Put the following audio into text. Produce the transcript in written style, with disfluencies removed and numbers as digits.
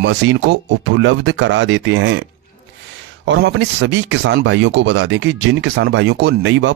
Machine को उपलब्ध करा देते हैं। और हम अपने सभी किसान भाइयों को बता दें कि जिन किसान भाइयों को नई व